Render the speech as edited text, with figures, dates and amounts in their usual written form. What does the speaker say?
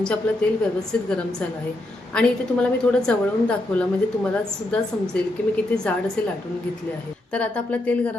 म्हणजे आपलं तेल व्यवस्थित गरम झालं आहे. आणि इथे तुम्हाला मी थोडं जवळून दाखवलं म्हणजे तुम्हाला सुद्धा समजेल की मी किती जाड असे लाटून घेतले आहे. तर आता आपलं तेल गरम.